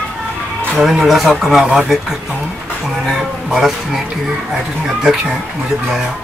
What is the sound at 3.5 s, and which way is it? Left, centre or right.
Speech, centre.